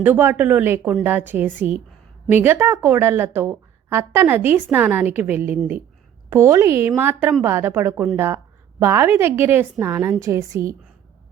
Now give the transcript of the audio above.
అందుబాటులో లేకుండా చేసి మిగతా కోడళ్లతో అత్త నదీ స్నానానికి వెళ్ళింది. పోలు ఏమాత్రం బాధపడకుండా బావి దగ్గరే స్నానం చేసి.